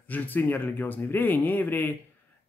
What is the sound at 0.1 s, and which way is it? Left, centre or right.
A man's voice, left.